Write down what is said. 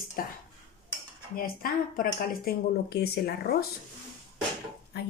Está. Ya está. Por acá les tengo lo que es el arroz. Ahí.